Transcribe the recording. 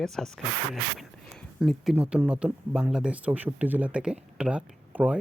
Subscribe করে রাখবেন। নিত্য নতুন নতুন বাংলাদেশ 64 জেলা থেকে ট্রাক ক্রয়।